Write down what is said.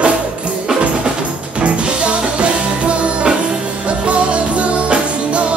Okay. You got electric blues and more than blues, you know.